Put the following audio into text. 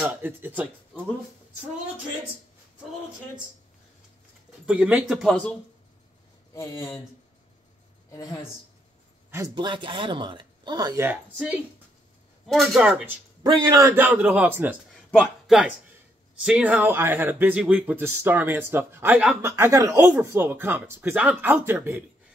It's like a little, it's for little kids, for little kids. But you make the puzzle, and it has Black Adam on it. Oh, yeah. See? More garbage. Bring it on down to the Hawk's Nest. But, guys, seeing how I had a busy week with the Starman stuff, I got an overflow of comics because I'm out there, baby.